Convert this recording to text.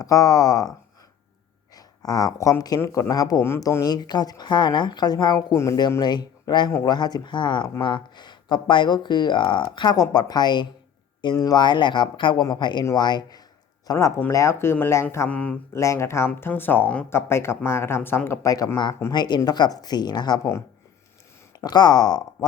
แล้วก็ ความเค้นกดนะครับผมตรงนี้ 95 นะ 95 ก็คูณเหมือนเดิมเลย ได้ 655 ออกมา ต่อไปก็คือค่าความปลอดภัย NY แหละครับ ค่าความปลอดภัย NY สำหรับผมแล้วคือมันแรงทำแรงกระทำทั้งสองกลับไปกลับมากระทำซ้ำกลับไปกลับมา ผมให้ n เท่ากับ 4 นะครับผม แล้วก็